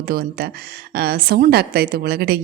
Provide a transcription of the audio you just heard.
ಅಂತ ಸೌಂಡ್ ಆಗ್ತಾಯಿತ್ತು ಒಳಗಡೆ.